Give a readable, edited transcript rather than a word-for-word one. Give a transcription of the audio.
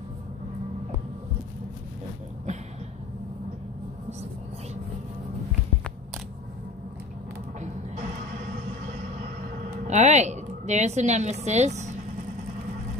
Alright, there's the Nemesis.